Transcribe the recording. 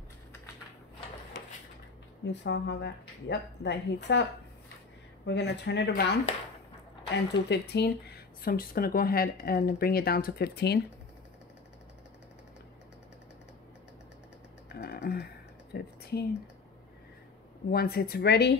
You saw how that, yep, that heats up. We're gonna turn it around and do 15. So I'm just gonna go ahead and bring it down to 15. 15. Once it's ready,